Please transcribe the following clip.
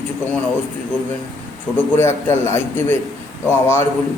কিছু কমেন্ট অবশ্যই করবেন, ছোটো করে একটা লাইক দেবেন। এবং আবার বলি।